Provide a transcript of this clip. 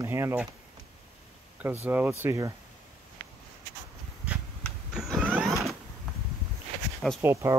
Handle. Because let's see here. That's full power.